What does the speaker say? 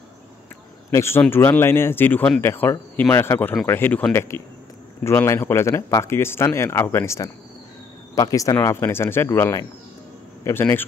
Next question, Durand লাইনে যি দুখন দেশৰ সীমাৰেখা গঠন কৰে সেই দুখন দেশ কি? ডুৰাণ্ড লাইন সকলোৱে জানে, পাকিস্তান এণ্ড আফগানিস্তান। পাকিস্তান আৰু আফগানিস্তান হৈছে ডুৰাণ্ড লাইন। ইয়াৰ পিছত নেক্সট।